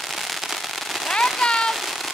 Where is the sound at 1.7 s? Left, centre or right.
Centre.